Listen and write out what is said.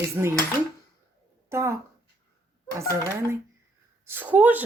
Знизу. Так. А зелений. Схоже.